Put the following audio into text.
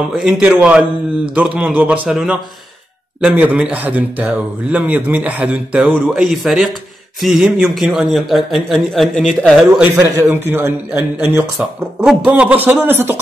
انتر ودورتموند وبرشلونة لم يضمن أحد التأهل، لم يضمن أحد التأهل، وأي فريق فيهم يمكن أن يتأهل، وأي فريق يمكن أن يقصى. ربما برشلونة.